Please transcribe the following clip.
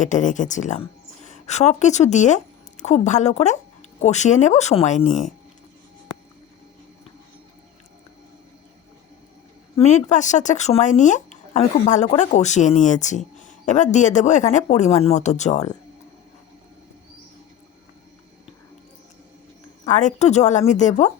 কেটে রেখেছিলাম। সব কিছু দিয়ে খুব ভালো করে কষিয়ে নেব সময় নিয়ে। মিনিট 5-7 সময় নিয়ে আমি খুব ভালো করে কষিয়ে নিয়েছি। এবার দিয়ে দেবো এখানে পরিমাণ মতো জল। আর একটু জল আমি দেব।